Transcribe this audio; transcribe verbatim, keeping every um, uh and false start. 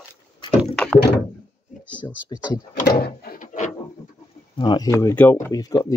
Still spitting. All right, here we go. We've got the